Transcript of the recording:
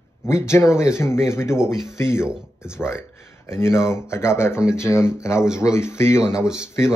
We generally, as human beings, we do what we feel is right. And, you know, I got back from the gym and I was really feeling.